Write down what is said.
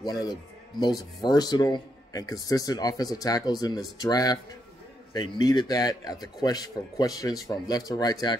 One of the most versatile and consistent offensive tackles in this draft. They needed that after questions from left to right tackle.